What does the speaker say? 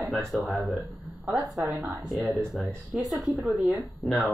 And I still have it. Oh, that's very nice. Yeah, it is nice. Do you still keep it with you? No.